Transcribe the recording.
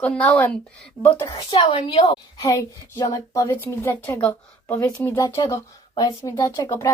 Konałem, bo tak chciałem, yo! Hej, ziomek, powiedz mi dlaczego, powiedz mi dlaczego, powiedz mi dlaczego.